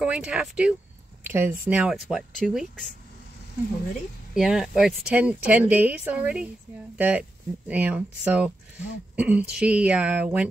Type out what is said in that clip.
Going to have to, because now it's what, 2 weeks? Already? Yeah, or it's 10 days already. Days, yeah. That, you know, so she went.